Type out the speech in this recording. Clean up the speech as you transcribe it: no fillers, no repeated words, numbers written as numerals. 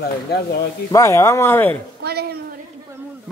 La venganza va aquí. Vaya, vamos a ver. ¿Cuál es el mejor equipo del mundo?